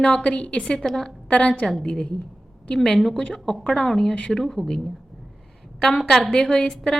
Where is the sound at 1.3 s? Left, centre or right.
Left; by 4.1 s centre.